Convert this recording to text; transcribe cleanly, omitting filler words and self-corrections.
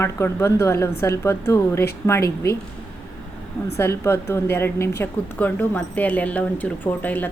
ಮಾಡ್ಕೊಂಡು ಬಂದು ಅಲ್ಲೊಂದು ಸ್ವಲ್ಪ ಹೊತ್ತು ರೆಸ್ಟ್ ಮಾಡಿದ್ವಿ. ಒಂದು ಸ್ವಲ್ಪ ಹೊತ್ತು 1-2 ನಿಮಿಷ ಕೂತ್ಕೊಂಡು ಮತ್ತೆ ಅಲ್ಲೆಲ್ಲ ಒಂಚೂರು ಫೋಟೋ ಎಲ್ಲ.